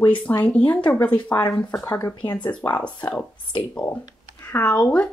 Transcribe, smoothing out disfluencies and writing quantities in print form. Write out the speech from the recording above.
waistline, and they're really flattering for cargo pants as well, so staple. How